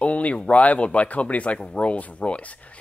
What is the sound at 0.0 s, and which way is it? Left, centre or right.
Speech, left.